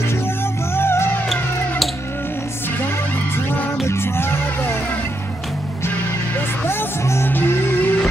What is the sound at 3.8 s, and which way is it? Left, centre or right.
Music, left.